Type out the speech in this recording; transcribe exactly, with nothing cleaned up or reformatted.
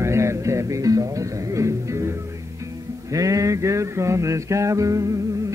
I had Peppy Saltine. Can't get from this cabin.